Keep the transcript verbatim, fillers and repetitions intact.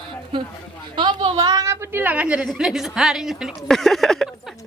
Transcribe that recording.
Oh, bawa apa dilang aja dari sehari.